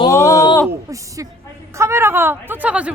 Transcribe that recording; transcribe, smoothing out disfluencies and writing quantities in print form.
씨, 카메라가 쫓아가지고.